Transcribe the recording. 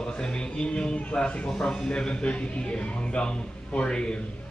Kasi yun yung klase ko from 11:30 p.m. hanggang 4 a.m.